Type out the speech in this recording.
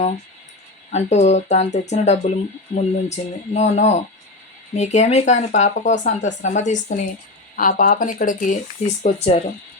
అంటూ తాను తెచ్చిన డబ్బులు ముందుంచింది. నో నో, మీకేమీ కాని పాప కోసం అంత శ్రమ తీసుకుని ఆ పాపని ఇక్కడికి తీసుకొచ్చారు.